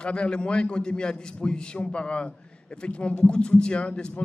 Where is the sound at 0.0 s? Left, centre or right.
Left.